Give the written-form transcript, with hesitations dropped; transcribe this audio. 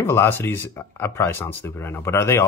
Velocities, I probably sound stupid right now, but are they